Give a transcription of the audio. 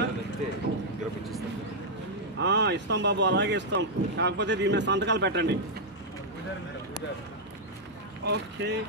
ఇస్తాం బాబు, అలాగే ఇస్తాం. కాకపోతే దీని మీద సంతకాలు పెట్టండి. ఓకే.